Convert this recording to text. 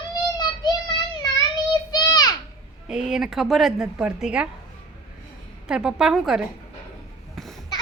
એને ખબર જ નથી પડતી કા. તાર પપ્પા શું કરે?